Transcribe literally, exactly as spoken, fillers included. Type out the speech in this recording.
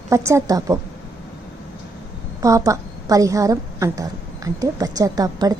పశ్చాత్తాపం పాప పరిహారం అంటారు. అంటే పశ్చాత్తాపడితే.